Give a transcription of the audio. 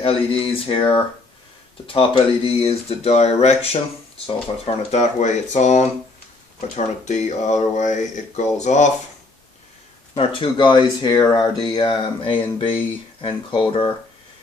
LEDs here. The top LED is the direction, so if I turn it that way it's on. If I turn it the other way it goes off. And our two guys here are the A and B encoder.